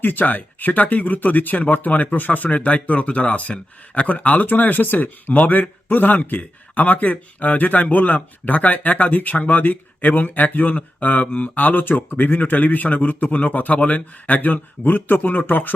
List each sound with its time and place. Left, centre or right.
0.0 s a man's voice: left